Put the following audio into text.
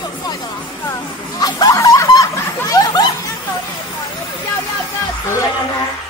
ปล่อยเหรอ 要。ขออนุญาตนะคะ